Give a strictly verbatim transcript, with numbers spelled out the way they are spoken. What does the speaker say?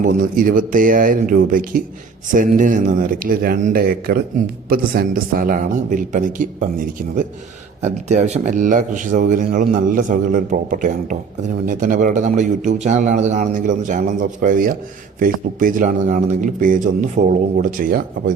പോകുന്നത് ഇരുപത്തയ്യായിരം രൂപയ്ക്ക് സെൻറ്റിന് എന്ന നിരക്കിൽ രണ്ട് ഏക്കർ മുപ്പത് സെൻറ്റ് സ്ഥലമാണ് വിൽപ്പനയ്ക്ക് വന്നിരിക്കുന്നത്. അത്യാവശ്യം എല്ലാ കൃഷി സൗകര്യങ്ങളും നല്ല സൗകര്യമുള്ള ഒരു പ്രോപ്പർട്ടിയാണ് കേട്ടോ. അതിന് മുന്നേ തന്നെ പറയട്ടെ, നമ്മുടെ യൂട്യൂബ് ചാനലാണിത് കാണുന്നെങ്കിൽ ഒന്ന് ചാനൽ സബ്സ്ക്രൈബ് ചെയ്യുക. ഫേസ്ബുക്ക് പേജിലാണിത് കാണുന്നെങ്കിൽ പേജ് ഒന്ന് ഫോളോവും കൂടെ ചെയ്യുക. അപ്പോൾ.